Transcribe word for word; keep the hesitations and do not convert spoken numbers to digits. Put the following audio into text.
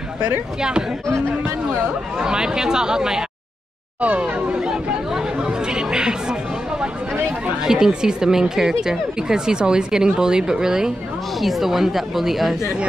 Better? Yeah. My pants are up my ass. Oh. He thinks he's the main character because he's always getting bullied, but really, he's the one that bullied us. Yeah.